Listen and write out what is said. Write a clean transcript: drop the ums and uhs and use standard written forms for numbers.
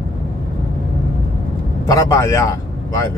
Trabalhar, vai.